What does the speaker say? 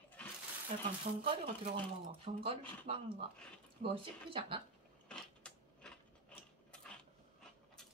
약간 견과류가 들어간 건가? 견과류 식빵인가? 뭐 씹히지 않아?